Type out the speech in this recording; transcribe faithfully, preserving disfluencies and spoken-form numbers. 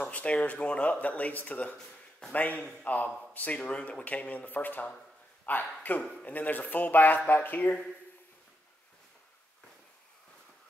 Stairs going up that leads to the main um, cedar room that we came in the first time. All right, cool. And then there's a full bath back here.